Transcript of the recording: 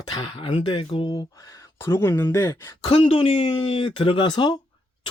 다 안 되고 그러고 있는데 큰 돈이 들어가서.